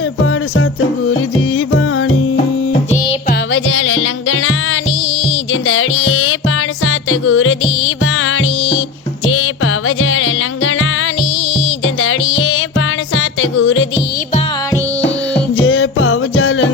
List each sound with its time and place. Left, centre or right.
0.5 s music: left
2.9 s music: left
3.5 s music: left
12.4 s music: left
15.5 s music: left